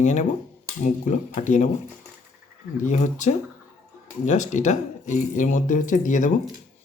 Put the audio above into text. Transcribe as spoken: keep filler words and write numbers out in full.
ভেঙে নেব, মুখগুলো ফাটিয়ে নেব, দিয়ে হচ্ছে জাস্ট এটা এই এর মধ্যে হচ্ছে দিয়ে দেবো।